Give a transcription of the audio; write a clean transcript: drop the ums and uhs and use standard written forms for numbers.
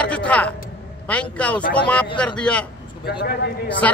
था बैंक का, उसको माफ कर दिया।